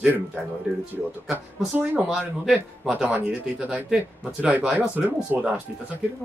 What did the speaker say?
ジェルみたいのを入れる治療とか、そういうのもあるので、頭に入れていただいて、辛い場合はそれも相談していただけるの。